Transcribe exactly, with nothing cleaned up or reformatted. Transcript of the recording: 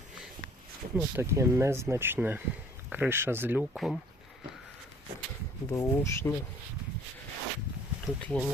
Ну, таке незначне. Криша з люком. Беушна. Тут є.